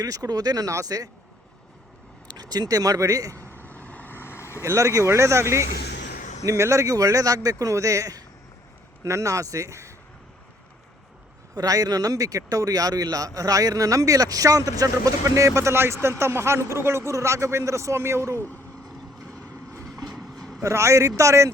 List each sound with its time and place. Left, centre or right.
0.0 s speech: right
2.4 s speech: right
3.3 s vehicle: left
4.6 s speech: right
9.0 s speech: right
11.5 s speech: right
18.3 s speech: left
19.4 s vehicle: right
20.6 s speech: right